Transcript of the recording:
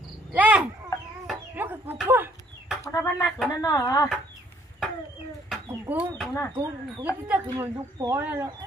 Lên, nó cái cục quá. Con ta bắt mát của nó nó. Cũng cái cái mình đục bỏ ra rồi.